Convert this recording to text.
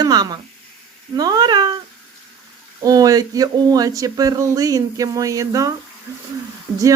Мама? Нора! Ой, які очі, перлинки мої, да?